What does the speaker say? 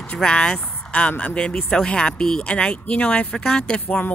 Dress. I'm going to be so happy. And I forgot that formal.